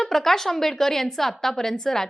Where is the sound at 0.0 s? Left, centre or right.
Centre.